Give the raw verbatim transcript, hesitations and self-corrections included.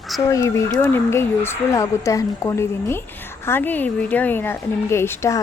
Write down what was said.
So ಈ video ನಿಮಗೆ useful ಆಗುತ್ತೆ ಅಂದ್ಕೊಂಡಿದ್ದೀನಿ. ಹಾಗೆ ಈ ವಿಡಿಯೋ ಏನ ನಿಮಗೆ ಇಷ್ಟ.